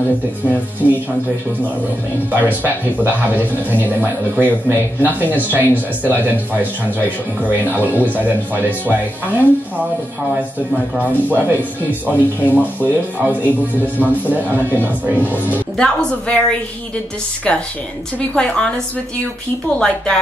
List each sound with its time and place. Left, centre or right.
0.8 s speech: right
2.3 s speech: right
3.8 s speech: right
11.0 s speech: right
12.1 s speech: left
12.8 s speech: right
15.8 s a woman's voice: centre